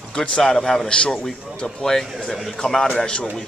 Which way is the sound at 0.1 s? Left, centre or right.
Centre.